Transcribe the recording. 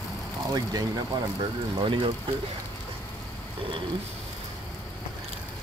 All like ganging up on a burger and moaning over it.